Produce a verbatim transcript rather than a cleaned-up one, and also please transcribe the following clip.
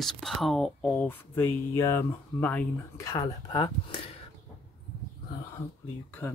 Is part of the um, main caliper. Uh, hopefully you can.